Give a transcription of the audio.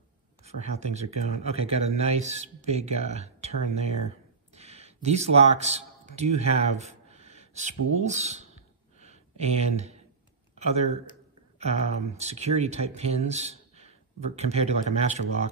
For how things are going. Okay, got a nice big turn there. These locks do have spools and other security type pins compared to like a Masterlock.